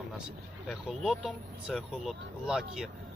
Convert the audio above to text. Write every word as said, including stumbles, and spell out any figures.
У нас ехолотом, це ехолот Lucky.